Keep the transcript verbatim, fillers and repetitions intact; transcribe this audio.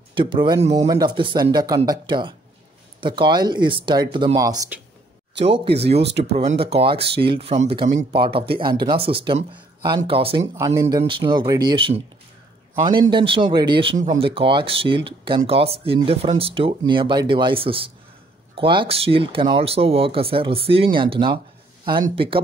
to prevent movement of the center conductor. The coil is tied to the mast. Choke is used to prevent the coax shield from becoming part of the antenna system and causing unintentional radiation. Unintentional radiation from the coax shield can cause interference to nearby devices. Coax shield can also work as a receiving antenna and pick up